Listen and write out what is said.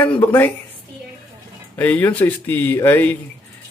Buknay? STI po. Ayun, sa STI.